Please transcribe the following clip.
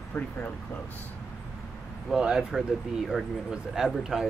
Pretty fairly close. Well, I've heard that the argument was that advertising.